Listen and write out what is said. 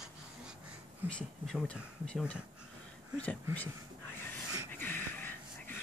Let me see. Let me see one more time. Let me see one more time. One more time. Let me see.